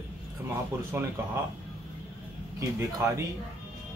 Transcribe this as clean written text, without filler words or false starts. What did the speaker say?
महापुरुषों ने कहा कि भिखारी।